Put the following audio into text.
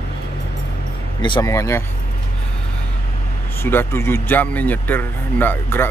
Ini sambungannya. Sudah 7 jam nih nyetir, nggak gerak.